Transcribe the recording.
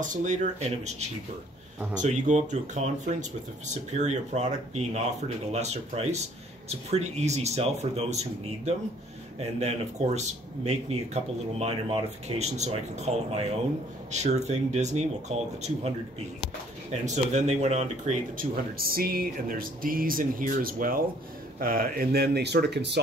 Oscillator, and it was cheaper. So you go up to a conference with a superior product being offered at a lesser price. It's a pretty easy sell for those who need them. And then, of course, make me a couple little minor modifications so I can call it my own. Sure thing, Disney, we'll call it the 200B. And so then they went on to create the 200C, and there's D's in here as well. And then they sort of consolidated.